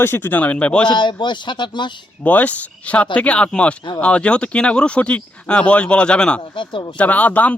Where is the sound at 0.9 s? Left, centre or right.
Left.